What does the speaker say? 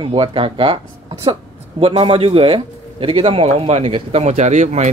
Buat kakak, buat mama juga ya. Jadi kita mau lomba nih guys, kita mau cari main.